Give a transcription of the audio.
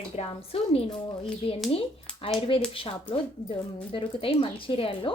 Grams. నేను ఇవి అన్నీ ఆయుర్వేదిక్ షాప్లో దొరుకుతాయి మంచిర్యాలలో.